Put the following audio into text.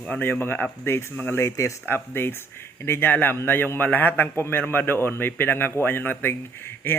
Ano yung mga updates, mga latest updates. Hindi niya alam na yung lahat ng pumirma doon, may pinangakuan niya ng tig.